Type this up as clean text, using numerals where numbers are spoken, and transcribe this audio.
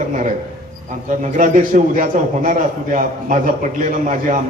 करणार आहे. आमचा नगराध्यक्ष उद्याचा होणार असू द्या, माझा पडलेला माझे.